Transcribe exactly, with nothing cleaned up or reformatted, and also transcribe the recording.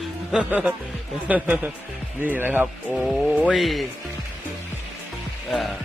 นี่นะครับ โอ้ย เอ่อ